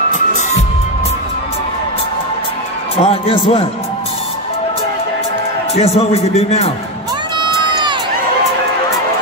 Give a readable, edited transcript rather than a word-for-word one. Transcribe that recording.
All right, guess what? Guess what we can do now?